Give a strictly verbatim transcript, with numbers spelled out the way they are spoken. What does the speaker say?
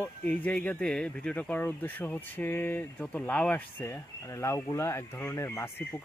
এই জায়গাতে ভিডিওটা করার উদ্দেশ্য হচ্ছে যত লাউ আসছে, মানে লাউগুলা এক ধরনের মাছি পোকা।